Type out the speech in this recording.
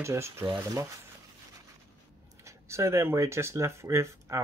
Just dry them off. So then we're just left with our